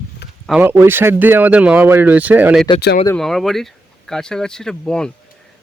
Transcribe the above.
আমার ওই সাইড দিয়ে আমাদের মামার বাড়ি রয়েছে, মানে এটা হচ্ছে আমাদের মামার বাড়ির কাছাকাছি একটা বন।